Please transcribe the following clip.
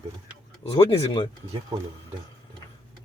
Згодні зі мною? Я понял, да.